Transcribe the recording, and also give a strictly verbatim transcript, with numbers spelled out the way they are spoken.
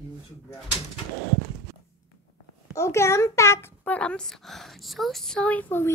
Okay, I'm back, but I'm so, so sorry for.